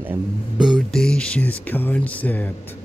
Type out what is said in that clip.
Bodacious concept.